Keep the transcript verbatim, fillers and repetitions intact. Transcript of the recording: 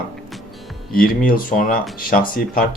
yirmi yıl sonra şahsi park.